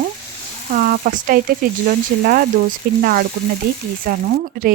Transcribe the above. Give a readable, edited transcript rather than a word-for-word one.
First అయితే ఫ్రిడ్జ్లోంచి ఇలా దోసపిండి ఆడుకున్నది తీసాను.